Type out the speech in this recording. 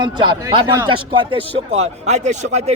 50, আর 50 কয়, 150 কয়, আয় 150 কয়।